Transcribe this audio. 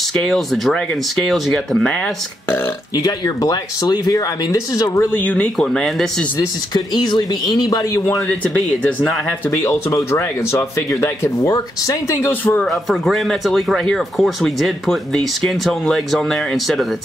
Scales, the dragon scales. You got the mask. You got your black sleeve here. I mean, this is a really unique one, man. This could easily be anybody you wanted it to be. It does not have to be Ultimo Dragon, so I figured that could work. Same thing goes for Gran Metalik right here. Of course, we did put the skin tone legs on there instead of the